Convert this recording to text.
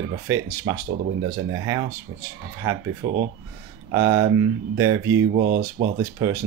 Of a fit and smashed all the windows in their house, which I've had before. Their view was, well, this person